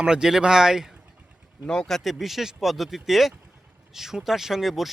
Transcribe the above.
আমরা জেলে ভাই নৌকাতে বিশেষ পদ্ধতিতে সুতার সঙ্গে বড়শি।